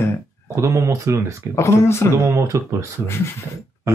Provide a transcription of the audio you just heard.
子供もするんですけど。あ、子供もする。子供もちょっとするみたい。